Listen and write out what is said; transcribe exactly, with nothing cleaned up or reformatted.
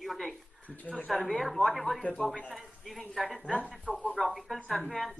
Geotech. So surveyor, whatever information is giving, that is just a topographical survey and.